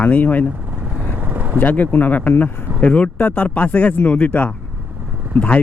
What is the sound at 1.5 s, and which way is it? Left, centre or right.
Speech, left.